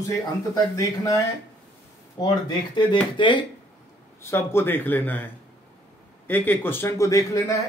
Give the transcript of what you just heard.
से अंत तक देखना है और देखते देखते सबको देख लेना है, एक एक क्वेश्चन को देख लेना है।